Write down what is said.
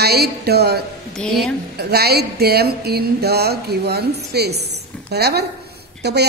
Write them in the given space, બરાબર? તો ભાઈ.